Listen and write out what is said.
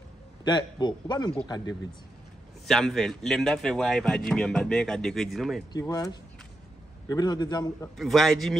Dayè, bon, ou pa menm gon kat de kredi. Sa m fè? Lè m t ap fè vwayaj pa Jimmy an, m pa t benyen kat de kredi non mwen. Ki vwayaj? Repete sa w te di a. Vwayaj Jimmy.